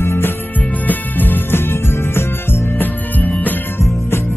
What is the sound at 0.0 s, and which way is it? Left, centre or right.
Music, left.